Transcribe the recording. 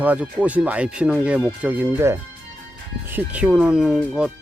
가지고 꽃이 많이 피는 게 목적인데 키 키우는 것.